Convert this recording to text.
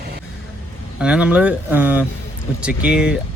അങ്ങനെ നമ്മൾ ഉച്ചയ്ക്ക്.